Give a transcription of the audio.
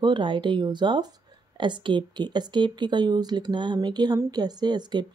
Write a use of escape key. Escape key का use लिखना है हमें कि हम कैसे एस्केप।